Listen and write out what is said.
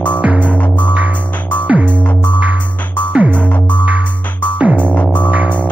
(no speech)